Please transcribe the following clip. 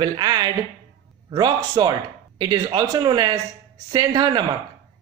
We'll add rock salt. It is also known as Sendha Namak.